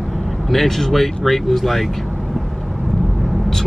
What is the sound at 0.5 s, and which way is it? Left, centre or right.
Speech, centre.